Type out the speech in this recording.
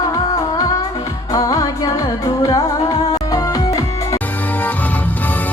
ಆಗ್ಯಾಳ ದೂರ.